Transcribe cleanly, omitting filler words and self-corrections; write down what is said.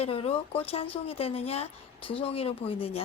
재료로 꽃이 한 송이 되느냐 두 송이로 보이느냐.